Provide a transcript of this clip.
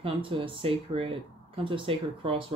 Come to a sacred crossroads.